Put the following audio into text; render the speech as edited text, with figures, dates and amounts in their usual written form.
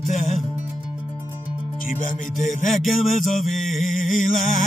Csibe mit ér nekem ez a világ?